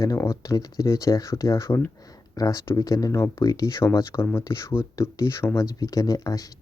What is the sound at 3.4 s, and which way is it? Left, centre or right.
Speech, left.